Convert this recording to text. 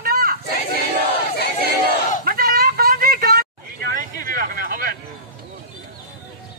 ချက်ချင်းလွှတ် ချက်ချင်းလွှတ် မတရားဖမ်းဆီးခံ ညီညာလေးကြည့်ပေးပါခင်ဗျာ။ ဟုတ်ကဲ့။